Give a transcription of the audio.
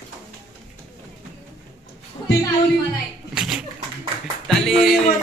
ताली।